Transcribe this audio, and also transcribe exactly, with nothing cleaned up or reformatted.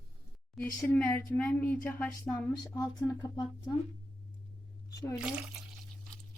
Yeşil mercimeğim iyice haşlanmış. Altını kapattım. Şöyle.